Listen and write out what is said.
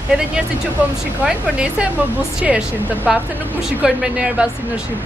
Edhe njerëzit që po më shikojnë, por nejse më buzëqeshin, të paktën nuk më shikojnë me nerva si në Shqipëri.